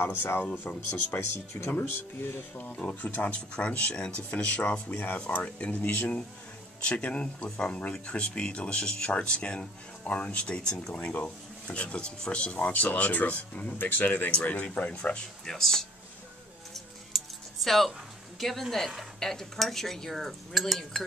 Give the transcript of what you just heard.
Salad with some spicy cucumbers. Beautiful. Little croutons for crunch. And to finish off, we have our Indonesian chicken with really crispy, delicious charred skin, orange dates, and galangal. Put some fresh cilantro. Cilantro chilies. Makes anything great. Really bright and fresh. Yes. So, given that at departure you're really encouraged.